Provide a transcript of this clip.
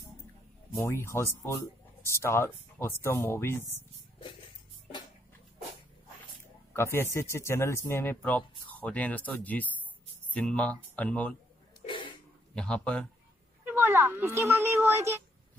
Movie Housefull, Star Utsav movies, काफ़ी अच्छे अच्छे चैनल इसमें हमें प्राप्त होते हैं दोस्तों। जी सिनेमा, अनमोल, यहाँ पर बोला इसकी मम्मी बोलती।